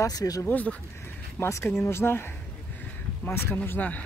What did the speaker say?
Свежий воздух. Маска не нужна. Маска нужна.